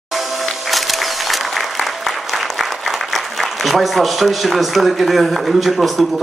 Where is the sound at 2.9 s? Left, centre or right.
Centre.